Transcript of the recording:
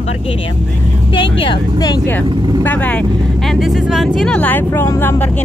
Lamborghini. Thank you. Thank you. Bye-bye. And this is Valentina live from Lamborghini.